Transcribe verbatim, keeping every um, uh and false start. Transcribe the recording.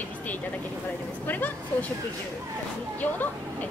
ージしていただければ大丈夫です。これは草食獣たち用の。